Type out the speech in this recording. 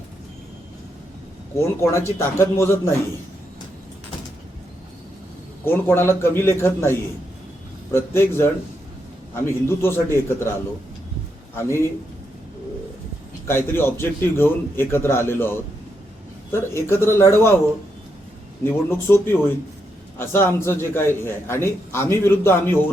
कोण कोणाची ताकद मोजत नाहीये, कोण कोणाला कमी लेखत नाहीये. प्रत्येक जण आम्ही हिंदुत्वासाठी एकत्र आलो, आम्ही काहीतरी ऑब्जेक्टिव्ह घेऊन एकत्र आलेलो आहोत, तर एकत्र लढवावं, निवडणूक सोपी होईल, असं आमचं जे काय हे आहे. आणि आम्ही विरुद्ध आम्ही होऊ.